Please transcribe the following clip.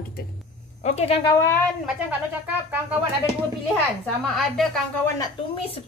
Kita. Okey kawan-kawan, macam Kak Noh cakap, kawan-kawan ada dua pilihan. Sama ada kawan-kawan nak tumis.